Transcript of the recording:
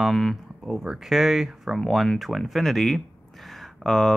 Over k from 1 to infinity of